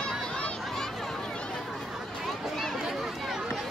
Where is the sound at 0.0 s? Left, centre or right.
Centre.